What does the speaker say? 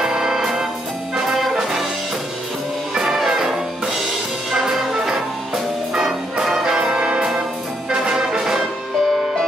(no speech)